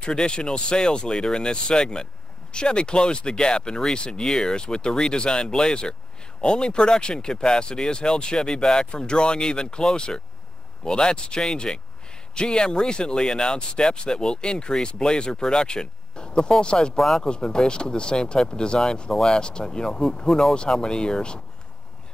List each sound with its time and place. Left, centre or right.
0.0 s speech: left
16.9 s speech: centre
17.2 s speech: centre